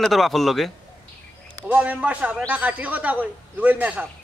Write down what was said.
তোর বাপর লগে? ওবা member sub, এটা খাঁটি কথা কই, রুবেল মিয়া সাব।